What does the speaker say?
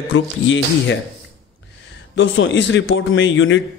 Group ये ही है। दोस्तों, इस रिपोर्ट में यूनिट